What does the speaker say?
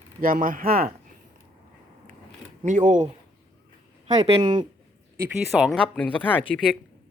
Yamaha Mio ให้เป็น EP 2 ครับ 125 GPX.